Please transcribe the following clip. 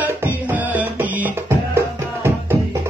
Tihami.